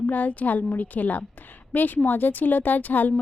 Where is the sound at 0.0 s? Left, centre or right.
Left.